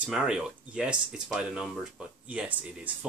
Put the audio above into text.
It's Mario. Yes, it's by the numbers, but yes, it is fun.